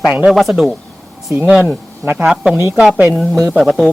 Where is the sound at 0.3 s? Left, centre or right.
Centre.